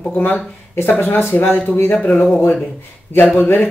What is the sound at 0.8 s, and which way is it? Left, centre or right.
Speech, left.